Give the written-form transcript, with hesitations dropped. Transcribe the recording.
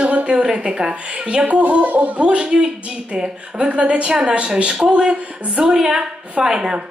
Теоретика, якого обожнюють діти, викладача нашої школи Зоря Файна.